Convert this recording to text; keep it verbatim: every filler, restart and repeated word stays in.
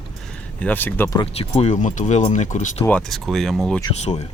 Я завжди практикую мотовилом не користуватись, коли я молочу сою.